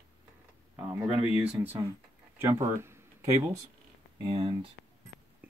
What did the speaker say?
We're going to be using some jumper cables and